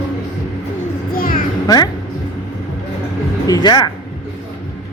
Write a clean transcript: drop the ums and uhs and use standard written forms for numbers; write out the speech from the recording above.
હે, પીઝા.